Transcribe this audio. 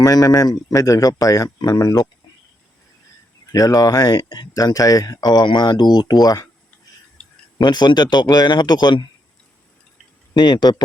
ไม่เดินเข้าไปครับ มันรก เดี๋ยวรอให้อาจารย์ชัยเอาออกมาดูตัว เหมือนฝนจะตกเลยนะครับทุกคน นี่